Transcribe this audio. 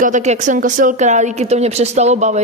Tak jak jsem kosil králíky, to mě přestalo bavit.